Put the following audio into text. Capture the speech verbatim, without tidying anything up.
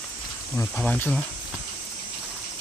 오늘 밥 안 주나?